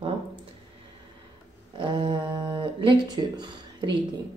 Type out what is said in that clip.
Lecture, reading.